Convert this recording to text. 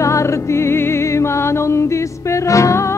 Ma non disperare.